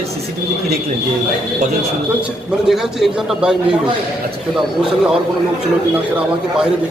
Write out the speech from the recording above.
সিসিটিভিতে কি দেখলেন যে কজন ছিল? তো মানে দেখা যাচ্ছে একজনটা ব্যাগ নিয়ে গেছে। সেটা ওর সঙ্গে আর কোনো লোক ছিল কিনা সেটা আমাকে বাইরে।